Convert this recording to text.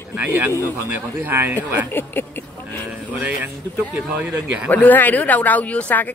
Nãy giờ ăn phần này phần thứ hai nè các bạn. Qua đây ăn chút chút vậy thôi chứ đơn giản. Mà đưa hai đứa đâu đâu vô xa cái.